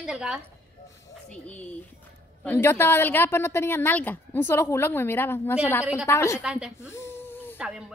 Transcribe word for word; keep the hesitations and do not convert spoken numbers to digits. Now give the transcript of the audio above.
Delgada. Sí, y... Yo estaba delgada, pero no tenía nalga. Un solo julón me miraba, una sola tabla. Gente. Mm, está bien.